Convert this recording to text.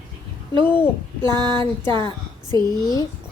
ลูกลานจะสี